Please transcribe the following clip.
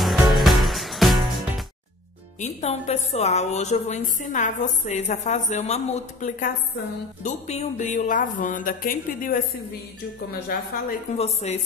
Então, pessoal, hoje eu vou ensinar vocês a fazer uma multiplicação do pinho brio lavanda. Quem pediu esse vídeo, como eu já falei com vocês,